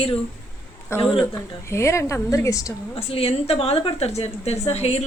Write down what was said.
Hair ఎవరు వద్దంటారు? Hair అంటే అందరికి ఇష్టం. అసలు ఎంత బాధపడతారు తెలుసా హెయిర్.